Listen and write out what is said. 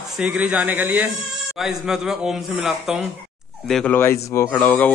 सीकरी जाने के लिए। गाइस मैं तुम्हें ओम से मिलाता हूँ, देख लो गाइस वो खड़ा होगा।